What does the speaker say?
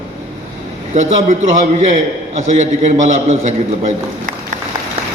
त्याचा मित्र हा विजय असं या ठिकाणी मला आपल्याला सांगितलं पाहिजे.